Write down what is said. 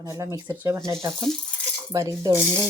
याला मिक्सरच्या भांड्यात टाकून बारीक दळून घ्यायचं.